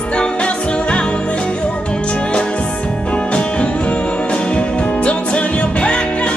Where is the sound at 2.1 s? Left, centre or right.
Left.